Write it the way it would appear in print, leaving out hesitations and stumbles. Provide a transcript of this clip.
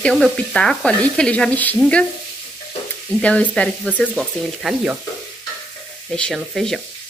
Tem o meu pitaco ali, que ele já me xinga. Então eu espero que vocês gostem. Ele tá ali, ó, mexendo o feijão.